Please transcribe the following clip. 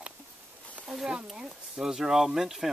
Those are all mints. Those are all mint family.